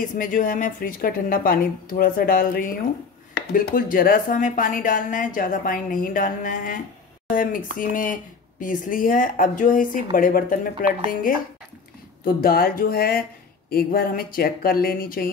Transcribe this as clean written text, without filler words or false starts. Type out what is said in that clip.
इसमें जो है मैं फ्रिज का ठंडा पानी थोड़ा सा डाल रही हूँ, बिल्कुल ज़रा सा हमें पानी डालना है, ज़्यादा पानी नहीं डालना है। जो है मिक्सी में पीस ली है। अब जो है इसे बड़े बर्तन में पलट देंगे। तो दाल जो है एक बार हमें चेक कर लेनी चाहिए।